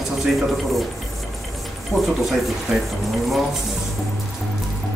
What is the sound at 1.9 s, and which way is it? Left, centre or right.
Speech, left.